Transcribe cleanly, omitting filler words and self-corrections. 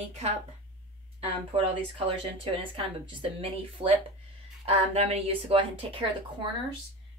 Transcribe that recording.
Cup. Put all these colors into it, and it's kind of just a mini flip that I'm going to use to go ahead and take care of the corners.